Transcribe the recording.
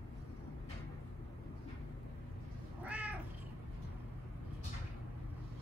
(no speech)